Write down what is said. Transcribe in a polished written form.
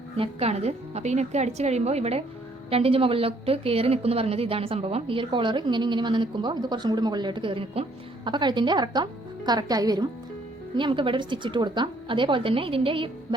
നെക്കാണിത്. അപ്പോൾ ഈ നെക്ക് അടിച്ച് കഴിയുമ്പോൾ ഇവിടെ 2 ഇഞ്ച് മുകളിലോട്ട് കയറി നിൽക്കുമെന്ന് പറയുന്നത് ഇതാണ് സംഭവം. ഈ ഒരു കോളർ ഇങ്ങനെ ഇങ്ങനെ വന്ന് നിൽക്കുമ്പോൾ ഇത് കുറച്ചും കൂടി മുകളിലോട്ട് കയറി നിൽക്കും. അപ്പോൾ കഴുത്തിന്റെ ഇറക്കം കറക്റ്റായി വരും. ഇനി നമുക്ക് ഇവിടെ ഒരു സ്റ്റിച്ച് ഇട്ട് കൊടുക്കാം. അതേപോലെ തന്നെ ഇതിന്റെ ഈ